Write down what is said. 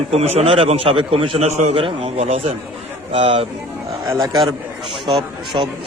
Commissioner এবং সাবেক commissioner সহকারে ভালো আছেন। এলাকার সব সব।